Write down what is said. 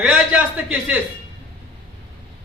सगळ्यात जास्त केसेस.